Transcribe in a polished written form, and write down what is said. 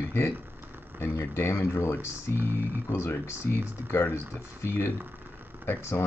You hit, and your damage roll equals or exceeds, the guard is defeated. Excellent.